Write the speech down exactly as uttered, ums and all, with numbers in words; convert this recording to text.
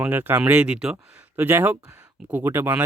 আমাকে কামড়েই দিত। তো যাই হোক, কুকুরটা বাঁধা।